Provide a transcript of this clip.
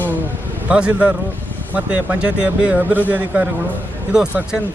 ತಹಸೀಲ್ದಾರರು ಮತ್ತು ಪಂಚಾಯತಿ ಅಭಿವೃದ್ಧಿ ಅಧಿಕಾರಿಗಳು ಇದು ಸೆಕ್ಷನ್.